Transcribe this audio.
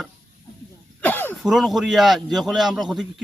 পূরণ করিয়া যে হলে আমরা ক্ষতি।